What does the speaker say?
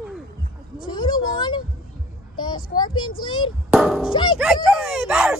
2-1. The Scorpions lead. Strike three! Batter.